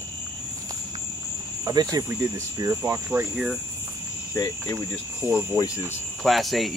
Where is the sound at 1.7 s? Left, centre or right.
Right.